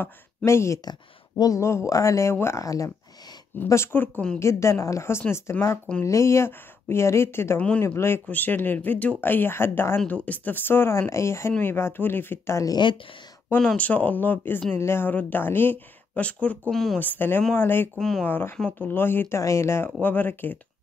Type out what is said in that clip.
ميتة، والله أعلى وأعلم. بشكركم جدا على حسن استماعكم ليا، ويا ريت تدعموني ب like و share للفيديو. اي حد عنده استفسار عن اي حلم يبعتولي في التعليقات، وأنا ان شاء الله بإذن الله هرد عليه. بشكركم والسلام عليكم ورحمة الله تعالى وبركاته.